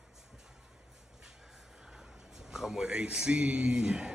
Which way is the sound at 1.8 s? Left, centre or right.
Centre.